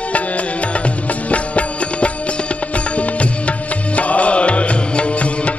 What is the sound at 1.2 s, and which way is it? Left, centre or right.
Music, left.